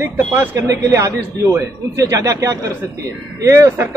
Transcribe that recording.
तपास करने के लिए आदेश दिए है, उनसे ज्यादा क्या कर सकती है ये सरकार।